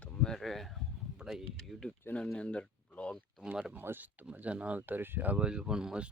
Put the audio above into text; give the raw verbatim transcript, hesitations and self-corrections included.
તમારે આપણા યુટ્યુબ ચેનલની અંદર બ્લોગ તમારે મસ્ત મજાના આવતા રહેશે. આ બાજુ પણ મસ્ત.